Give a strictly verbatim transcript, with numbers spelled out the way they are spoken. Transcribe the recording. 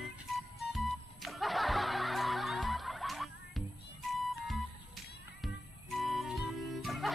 (no speech)